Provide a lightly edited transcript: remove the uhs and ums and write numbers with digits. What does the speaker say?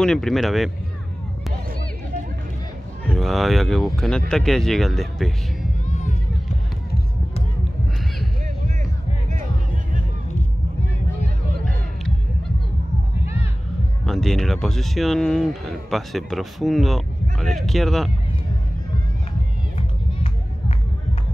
En primera B. Rivadavia que busca en ataque, llega al despeje. Mantiene la posición, el pase profundo a la izquierda.